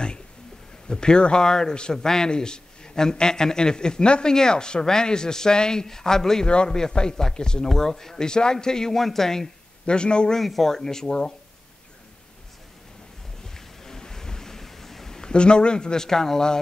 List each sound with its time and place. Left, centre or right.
0.8 s a man's voice: centre
9.8 s a man's voice: centre
10.4 s a man's voice: centre
13.8 s a sound: centre